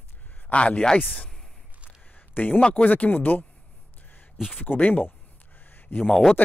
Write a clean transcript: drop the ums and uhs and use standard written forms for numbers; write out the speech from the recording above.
Ah, aliás, tem uma coisa que mudou e que ficou bem bom. E uma outra